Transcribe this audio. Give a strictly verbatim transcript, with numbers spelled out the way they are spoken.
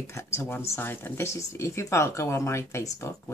Put to one side. And this is, if you go on my Facebook,